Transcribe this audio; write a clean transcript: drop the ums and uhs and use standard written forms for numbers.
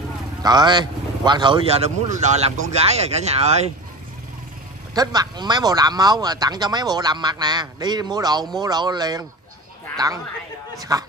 Trời ơi, hoàng thượng giờ muốn đòi làm con gái rồi cả nhà ơi. Thích mặc mấy bộ đầm không? Tặng cho mấy bộ đầm mặc nè. Đi mua đồ liền. Tặng.